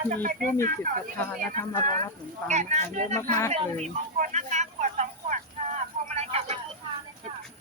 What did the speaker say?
มีผู้มีจิตศรัทธานะคะมารอรับหลวงตานะคะเยอะมากๆเลย คนนะคะขวดสองขวดค่ะพวงมาลัยกลับไปบูชาเลยค่ะ